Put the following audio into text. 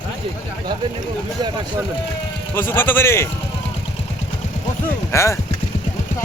কচু কত করে? হ্যাঁ।